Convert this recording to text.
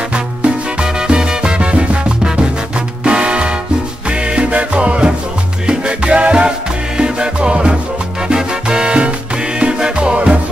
Dime corazón, si me quieres, dime corazón. Dime corazón.